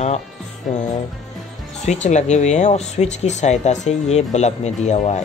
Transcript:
Switch लगे हुए हैं और स्विच की सहायता से ये बल्ब में दिया हुआ है।